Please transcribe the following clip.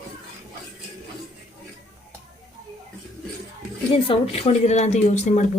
ಇದೇನು ಸೌಟ್ ಇಟ್ಕೊಂಡಿದ್ದೀರಲ್ಲ ಅಂತ ಯೋಚನೆ ಮಾಡ್ಬೋದು.